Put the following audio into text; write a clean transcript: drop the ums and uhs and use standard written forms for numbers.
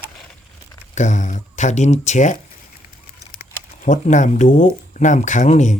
ก็ถ้าดินแฉะ หดน้ำดู๋ น้ำขังนี่